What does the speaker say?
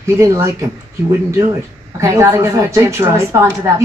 He didn't like him. He wouldn't do it. Okay, I got to give him a chance to respond to that.